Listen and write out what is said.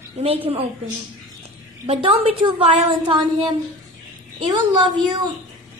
You make him open. But don't be too violent on him. He will love you.